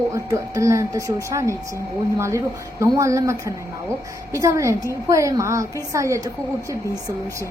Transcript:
အတွက်ဒလန်တချိုရှာနေခြင်းကိုညီမလေးတို့လုံးဝလက်မခံနိုင်ပါဘူး။ပြီးကြလို့ရင်ဒီအဖွဲ့ထဲမှာကိစ္စရဲ့တစ်ခုခုဖြစ်ပြီးဆိုလို့ရှိရင်။